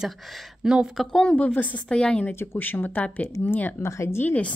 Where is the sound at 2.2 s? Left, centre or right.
Left.